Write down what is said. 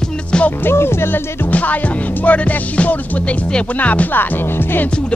From the smoke make you feel a little higher. Murder that she wrote is what they said when I applied it. Pen to the